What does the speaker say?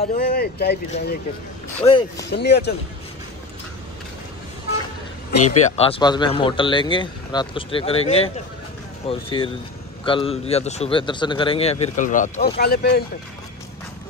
ओए चाय पीते हैं। ओए सुनिए चल। यहीं पे आसपास में हम होटल लेंगे, रात को स्टे करेंगे और फिर कल या तो सुबह दर्शन करेंगे या फिर कल रात को। काले पेंट।